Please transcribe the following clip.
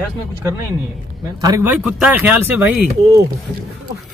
इसमें कुछ करना ही नहीं है। तारिक भाई कुत्ता है ख्याल से भाई। ओह।